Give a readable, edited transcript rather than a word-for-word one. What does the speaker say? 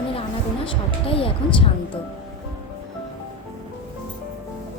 আনাগোনা সবটাই এখন শান্ত।